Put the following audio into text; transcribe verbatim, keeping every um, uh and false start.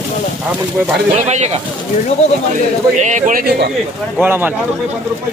हा, मग भारी. गोळे पाहिजे का? ए, गोळे देऊ का? गोळा माल.